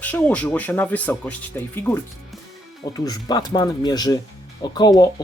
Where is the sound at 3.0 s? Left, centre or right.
Centre.